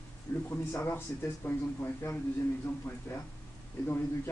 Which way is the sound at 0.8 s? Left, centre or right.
Left.